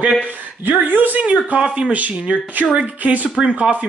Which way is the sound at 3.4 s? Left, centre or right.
Right.